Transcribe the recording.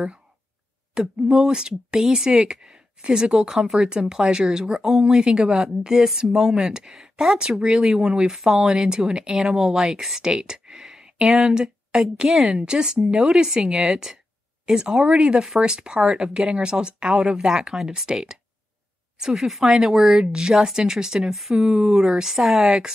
The most basic physical comforts and pleasures, we're only thinking about this moment. That's really when we've fallen into an animal-like state. And again, just noticing it is already the first part of getting ourselves out of that kind of state. So if we find that we're just interested in food or sex